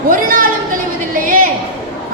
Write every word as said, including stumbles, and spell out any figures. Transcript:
ஒரு நாளும் கழிவதில்லையே.